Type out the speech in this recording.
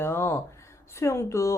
수영도.